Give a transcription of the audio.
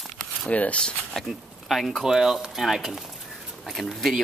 Look at this. I can coil and I can video.